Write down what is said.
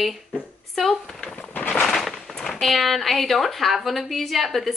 Soap. And I don't have one of these yet, but this